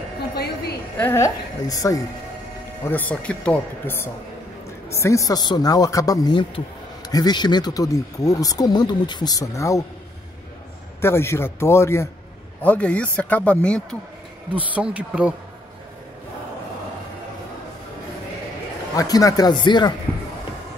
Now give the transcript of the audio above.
Acompanha o vídeo. Uhum. É isso aí. Olha só que top, pessoal. Sensacional acabamento, revestimento todo em couro, comando multifuncional, tela giratória. Olha esse acabamento do Song Pro. Aqui na traseira,